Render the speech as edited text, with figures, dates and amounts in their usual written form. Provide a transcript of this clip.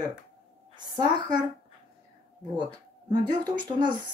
Сахар. Вот. Но дело в том, что у нас